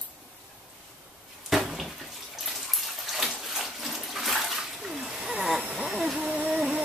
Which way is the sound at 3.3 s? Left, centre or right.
Centre.